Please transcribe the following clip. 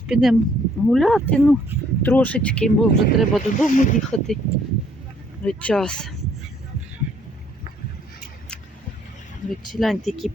Підемо гуляти, ну, трошечки, бо вже треба додому їхати. Вже час. Гляньте, які.